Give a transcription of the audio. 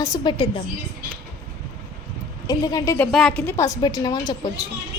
పసుపు పెట్టేద్దాం, ఎందుకంటే దెబ్బ తాకింది పసుపు పెట్టినామని చెప్పొచ్చు.